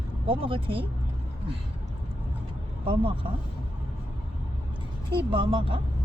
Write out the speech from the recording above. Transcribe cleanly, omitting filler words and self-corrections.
뭐 먹어, 테이? 뭐 먹어? 테이 뭐 먹어?